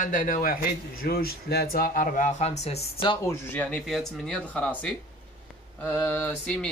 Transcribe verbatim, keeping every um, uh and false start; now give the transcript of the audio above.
عندنا واحد، جوج، ثلاثة، أربعة، خمسة، ستة وجوج، يعني فيها ثمانية د الخراسي. آه six.